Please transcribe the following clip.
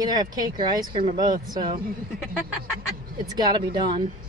Either have cake or ice cream or both, so it's got to be done.